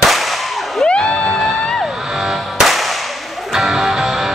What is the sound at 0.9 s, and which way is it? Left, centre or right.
Music, centre.